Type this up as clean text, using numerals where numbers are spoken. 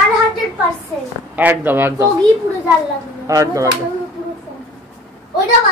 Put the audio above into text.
100%। একদম একদম। ফগি পুরো জানলাগুলো। একদম, একদম। পুরো ফগি। ওইটা।